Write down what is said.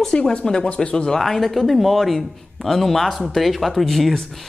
Consigo responder algumas pessoas lá, ainda que eu demore no máximo 3, 4 dias.